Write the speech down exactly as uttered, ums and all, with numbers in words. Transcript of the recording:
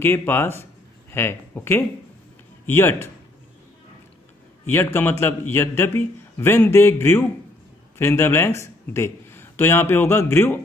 के पास है। Okay, yet, yet का मतलब यद्यपि, when they grew, fill in the blanks they, तो यहाँ पे होगा ग्रू।